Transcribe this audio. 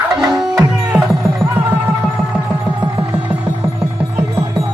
ஐயோ.